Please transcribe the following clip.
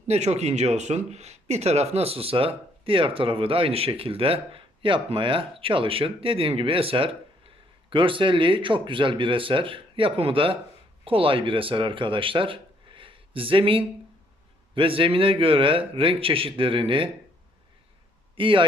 Ne çok ince olsun. Bir taraf nasılsa diğer tarafı da aynı şekilde yapmaya çalışın. Dediğim gibi eser görselliği çok güzel bir eser. Yapımı da kolay bir eser arkadaşlar. Zemin ve zemine göre renk çeşitlerini iyi.